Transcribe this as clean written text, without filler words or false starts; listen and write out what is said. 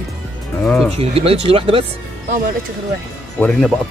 كوتشينه دي ما لقيتش غير واحدة بس؟ آه، ما لقيتش غير واحد. ورينا بقى.